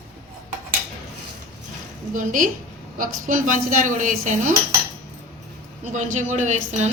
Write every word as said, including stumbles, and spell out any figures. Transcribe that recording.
ఇదిగోండి, ఒక స్పూన్ పంచదార కూడా వేసాను, ఇంకొంచెం కూడా వేస్తున్నాను.